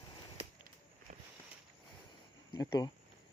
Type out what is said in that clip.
Ito.